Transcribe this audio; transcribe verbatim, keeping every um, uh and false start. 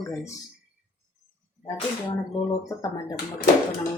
Guys. Dati di ako nagluluto, tamad ako magluto ng.